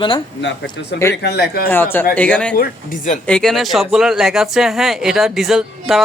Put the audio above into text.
না? না, পেট্রোল চলবে। এখানে লেখা আছে। আচ্ছা, এখানে ডিজেল। এখানে সবগুলো লেখা আছে। হ্যাঁ, এটা ডিজেল। তারা।